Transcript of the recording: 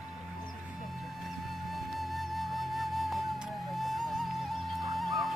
(no speech)